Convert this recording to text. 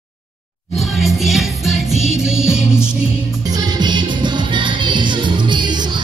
Город детства, дивные мечты. Вижу, вижу.